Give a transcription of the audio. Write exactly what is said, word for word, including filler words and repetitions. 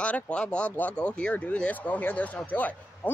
Blah, blah, blah, go here, do this, go here. There's no joy.